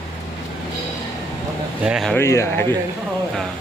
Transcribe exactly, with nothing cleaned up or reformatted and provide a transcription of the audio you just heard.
હે, હવે હા.